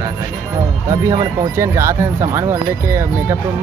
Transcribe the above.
हाँ, तो अभी हमन पहुँचे हैं, जात हैं सामान वामान लेके मेकअप रूम।